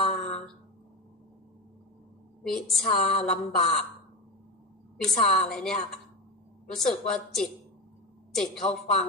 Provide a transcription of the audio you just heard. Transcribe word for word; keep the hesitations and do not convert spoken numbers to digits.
วิชาลำบาก วิชาอะไรเนี่ย รู้สึกว่าจิต จิตเขาฟัง